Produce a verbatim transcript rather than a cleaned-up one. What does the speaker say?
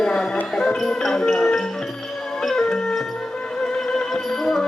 ลานัดแต่ต้องรีบไปก่อน